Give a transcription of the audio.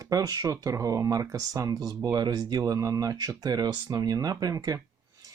торгова марка Sandoz була розділена на чотири основні напрямки.